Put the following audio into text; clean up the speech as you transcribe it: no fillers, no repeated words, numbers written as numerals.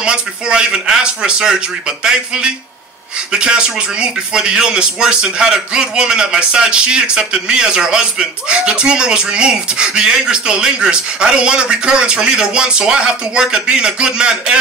Months before I even asked for a surgery, but thankfully, the cancer was removed before the illness worsened. Had a good woman at my side. She accepted me as her husband. The tumor was removed. The anger still lingers. I don't want a recurrence from either one, so I have to work at being a good man.